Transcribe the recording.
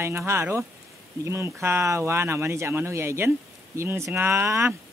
Engaha aro nigiming mikka wa namani ja·mano iaigen. Nigiming chinga.